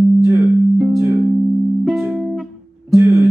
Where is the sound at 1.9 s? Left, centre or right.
Centre.